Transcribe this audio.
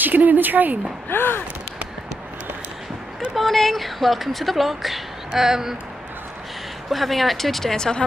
She gonna be in the train? Good morning, welcome to the vlog. We're having an activity day in Southampton.